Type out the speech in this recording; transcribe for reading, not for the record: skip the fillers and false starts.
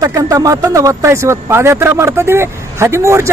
ತಕ್ಕಂತ ಮಾತನ್ನು ಒತ್ತಾಯಿಸಿ ಇವತ್ತು ಪಾದಯಾತ್ರೆ ಮಾಡ್ತಾ ಇದೀವಿ. 13.